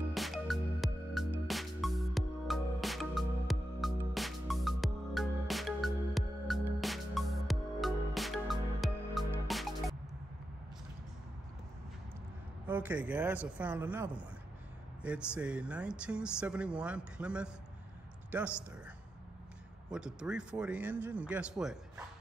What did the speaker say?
Okay guys, I found another one. It's a 1971 Plymouth Duster with a 340 engine. And guess what?